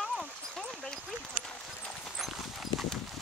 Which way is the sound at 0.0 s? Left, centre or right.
Centre.